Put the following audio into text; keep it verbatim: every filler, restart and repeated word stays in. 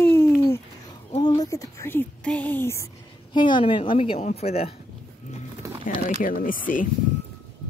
Oh, look at the pretty face. Hang on a minute. Let me get one for the camera here. Let me see.